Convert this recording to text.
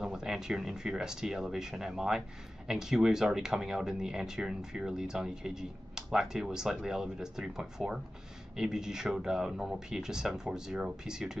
With anterior and inferior ST elevation MI, and Q waves already coming out in the anterior and inferior leads on EKG. Lactate was slightly elevated at 3.4. ABG showed normal pH of 740, PCO2.